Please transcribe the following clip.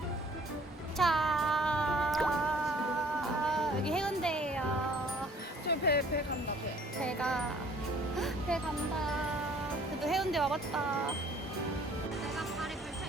자, 여기 해운대예요. 저 배 간다, 배. 배 간다. 그래도 해운대 와봤다. 내가 발에 걸쳐.